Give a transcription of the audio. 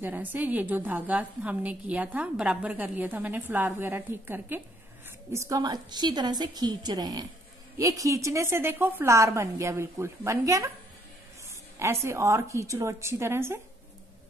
तरह से ये जो धागा हमने किया था बराबर कर लिया था मैंने फ्लावर वगैरह ठीक करके, इसको हम अच्छी तरह से खींच रहे हैं। ये खींचने से देखो फ्लावर बन गया, बिल्कुल बन गया ना। ऐसे और खींच लो अच्छी तरह से।